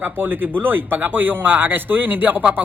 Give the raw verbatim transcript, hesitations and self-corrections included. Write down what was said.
Apollo Quiboloy. Pag ako yung uh, arestuhin, hindi ako papa